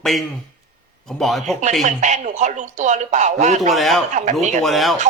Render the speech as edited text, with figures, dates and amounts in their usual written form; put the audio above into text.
ปิง ผมบอกไอ้พวกปิง เหมือนแฟนหนูเขารู้ตัวหรือเปล่าว่า รู้ตัวแล้ว น้องเขาจะทำแบบนี้ รู้ตัวแล้ว เขา